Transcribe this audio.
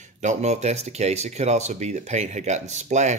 Don't know if that's the case. It could also be that paint had gotten splashed.